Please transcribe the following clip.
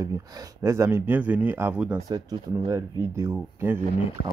Bien. Les amis, bienvenue à vous dans cette toute nouvelle vidéo. Bienvenue à